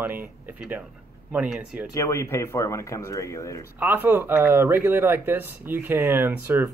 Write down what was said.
Money if you don't. Money in CO2. Get what you pay for when it comes to regulators. Off of a regulator like this, you can serve